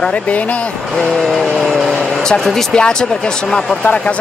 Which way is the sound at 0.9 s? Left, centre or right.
Centre.